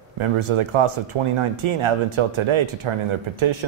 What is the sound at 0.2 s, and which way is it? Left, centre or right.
Speech, right.